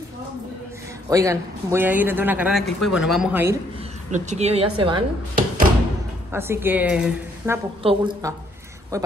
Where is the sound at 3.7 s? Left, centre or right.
Right.